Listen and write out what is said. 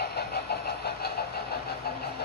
(no speech)